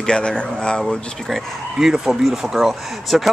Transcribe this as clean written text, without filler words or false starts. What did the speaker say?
Together would just be great. Beautiful, beautiful girl. So come.